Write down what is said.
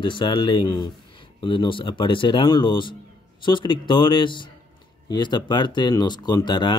Donde nos aparecerán los suscriptores y esta parte nos contará.